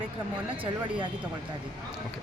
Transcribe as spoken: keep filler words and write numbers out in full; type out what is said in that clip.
ಕಾರ್ಯಕ್ರಮವನ್ನು ಚಳವಳಿಯಾಗಿ ತಗೊಳ್ತಾ ಇದ್ದೀವಿ. ಓಕೆ.